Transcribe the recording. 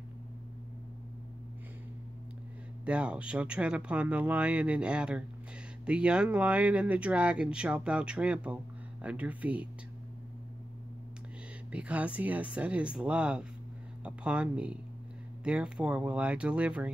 Thou shalt tread upon the lion and adder, the young lion and the dragon shalt thou trample under feet. Because he has set his love upon me, therefore will I deliver